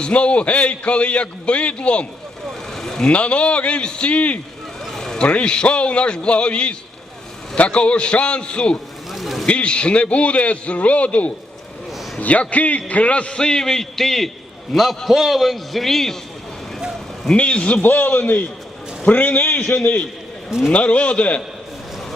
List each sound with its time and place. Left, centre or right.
0.0 s a man's voice: left
2.7 s vehicle: centre
3.0 s a man's voice: left
4.9 s a sound: centre
5.3 s a man's voice: centre
9.1 s a sound: centre
9.5 s a man's voice: left; by 16.1 s centre
17.3 s a man's voice: left
17.8 s a man's voice: left
19.6 s a man's voice: left